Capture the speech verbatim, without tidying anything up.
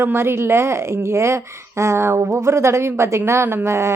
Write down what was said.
மாதிரி இல்லை. இங்கே ஒவ்வொரு தடவையும் பார்த்திங்கன்னா நம்ம.